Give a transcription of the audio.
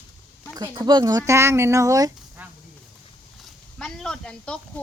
มันเป็น คือเบิ่งหนทางเนี่ยเนาะเฮ้ย มันรถอันตก